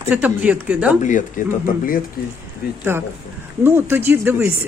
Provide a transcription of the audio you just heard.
Це таблетки, да? Таблетки, это таблетки. Видите, Так. Ну тоді дивись,